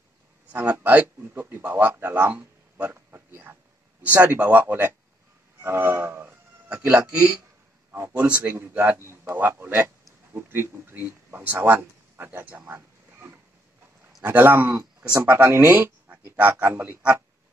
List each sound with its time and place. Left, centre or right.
0.5 s a man's voice: right